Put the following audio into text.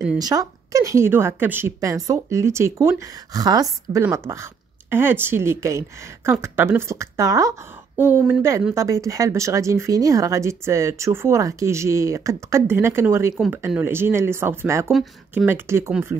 النشا، كنحيدو هكا بشي pinceau اللي تيكون خاص بالمطبخ. هادشي اللي كاين. كنقطع بنفس القطاعه، ومن بعد من طبيعة الحال باش غادي نفينيه راه غادي تشوفوا راه كيجي قد قد. هنا كنوريكم بانه العجينة اللي صاوبت معكم كما قلت لكم في.